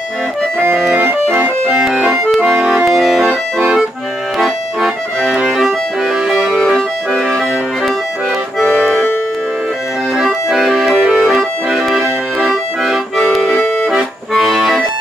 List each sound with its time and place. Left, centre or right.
0.9 s music: right
1.8 s accordion: centre
5.6 s music: centre
6.5 s accordion: centre
8.6 s accordion: centre
10.1 s accordion: centre
13.8 s accordion: centre